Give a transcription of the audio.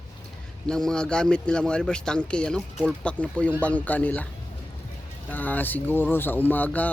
Ng mga gamit nila mga drivers, tangke, ano, full pack na po yung bangka nila. Siguro sa umaga.